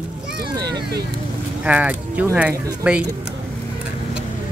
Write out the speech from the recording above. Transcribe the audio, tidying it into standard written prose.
Chú Hề Happy. À, chú Hề Happy.